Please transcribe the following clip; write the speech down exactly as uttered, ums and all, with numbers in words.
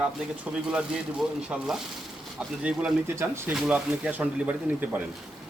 আপনাকে ছবিগুলো দিয়ে দিব ইনশাল্লাহ। আপনি যেগুলো নিতে চান সেগুলো আপনি ক্যাশ অন ডেলিভারিতে নিতে পারেন।